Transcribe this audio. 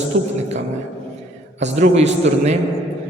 Заступниками. А з другої сторони,